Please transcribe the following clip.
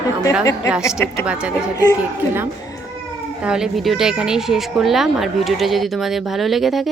আমরাও লাস্টে একটু বাচ্চাদের সাথে কেক খেলাম। তাহলে ভিডিওটা এখানেই শেষ করলাম। আর ভিডিওটা যদি তোমাদের ভালো লেগে থাকে।